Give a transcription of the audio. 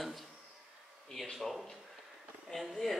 Years old. And this